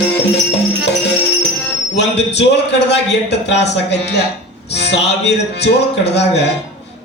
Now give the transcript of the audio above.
ಒಂದು ಚೋಳ ಕಡ್ದಾಗ ಎಷ್ಟು ತ್ರಾಸ ಆಕೈತ್ಲ, 1000 ಚೋಳ ಕಡ್ದಾಗ.